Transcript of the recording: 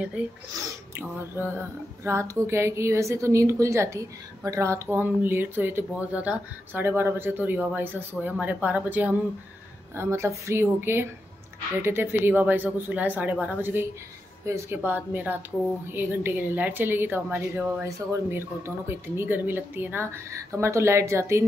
थे। और रात को क्या है कि वैसे तो नींद खुल जाती, बट रात को हम लेट सोए थे बहुत ज़्यादा। 12:30 बजे तो रीवा भाई साहब सोए हमारे, 12 बजे हम मतलब फ्री होके लेटे थे। फिर रीवा भाई साहब को सुलाए, 12:30 बज गई। फिर उसके बाद में रात को 1 घंटे के लिए लाइट चलेगी, तो हमारी रीवा भाई साहब और मेरे को दोनों को इतनी गर्मी लगती है ना, तो हमारे तो लाइट जाती ही।